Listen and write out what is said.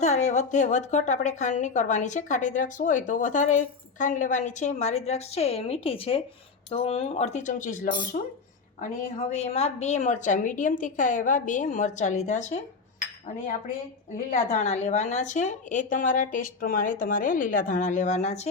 વધારે વધઘટ આપણે ખાંડની કરવાની છે. ખાટી દ્રાક્ષ હોય તો વધારે ખાંડ લેવાની છે. મારી દ્રાક્ષ છે એ મીઠી છે તો હું અડધી ચમચી જ લઉં છું. અને હવે એમાં બે મરચાં, મીડિયમ તીખા એવા બે મરચાં લીધા છે. અને આપણે લીલા ધાણા લેવાના છે, એ તમારા ટેસ્ટ પ્રમાણે તમારે લીલા ધાણા લેવાના છે.